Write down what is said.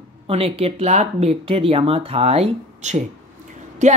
અને કેટલાક બેક્ટેરિયામાં થાય છે. ત્યાર